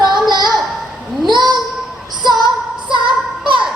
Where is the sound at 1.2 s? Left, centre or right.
Right.